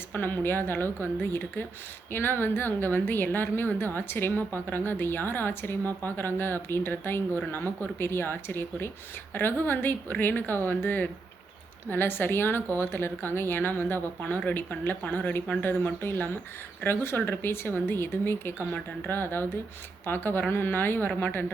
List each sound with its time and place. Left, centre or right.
0.1 s speech: left